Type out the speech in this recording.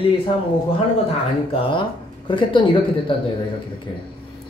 2, 3, 5 그거 하는 거 다 아니까. 그렇게 했더니 이렇게 됐다는 거야. 이렇게 이렇게.